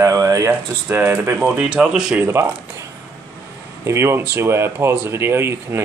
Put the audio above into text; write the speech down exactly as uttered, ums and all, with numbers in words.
uh, yeah, just uh, in a bit more detail, just show you the back. If you want to uh, pause the video, you can.